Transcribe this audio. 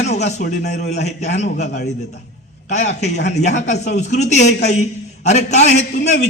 होगा सोडी नाही रोयला है, त्यान होगा गाळी देता. काय आखे यहाँ का संस्कृती है काही? अरे काय है तुम्ही?